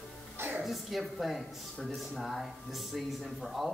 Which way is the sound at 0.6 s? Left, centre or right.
Centre.